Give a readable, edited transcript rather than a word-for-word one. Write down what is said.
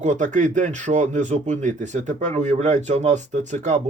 Такий день, що не зупинитися. Тепер, уявляється, у нас ТЦК.